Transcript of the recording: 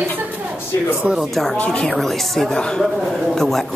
It's a little dark. You can't really see the wet.